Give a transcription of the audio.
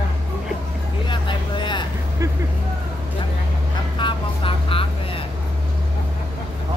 นี่เต็มเลยอ่ะ ทำข้าวมองตาค้างเลยอ่ะ